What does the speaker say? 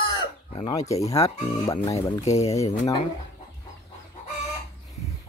Là nói trị hết bệnh này bệnh kia đừng nói.